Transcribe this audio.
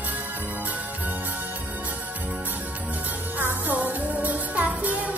A komuś takiemu.